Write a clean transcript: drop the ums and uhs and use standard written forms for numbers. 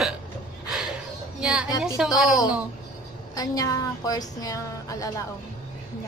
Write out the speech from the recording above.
Nya, ania sumaruno? Ania course nga al-alaem? Ania